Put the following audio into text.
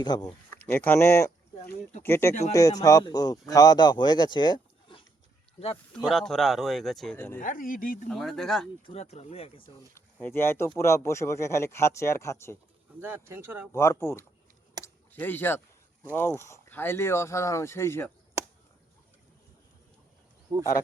খাবো এখানে কেটে কুটে সব খাওয়া দাওয়া হয়ে গেছে, থোড়া থোড়া রয়ে গেছে এখানে। এই যে তো পুরা বসে বসে খালি খাচ্ছে আর খাচ্ছে, ভরপুর। সেই স্বাদ, উফ, খাইলে অসাধারণ সেই স্বাদ। আর।